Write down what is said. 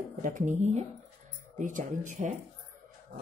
रखनी ही है। तो ये 4 इंच है।